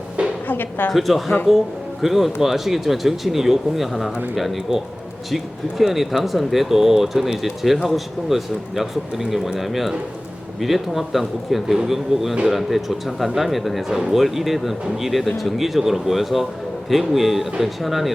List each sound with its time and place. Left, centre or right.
0.4 s music: left
0.9 s speech: centre